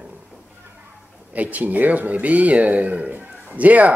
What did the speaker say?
18 years maybe, there.